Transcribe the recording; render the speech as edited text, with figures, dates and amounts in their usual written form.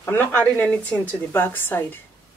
I'm not adding anything to the back side.